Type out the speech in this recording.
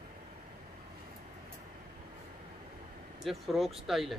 ये frock style है।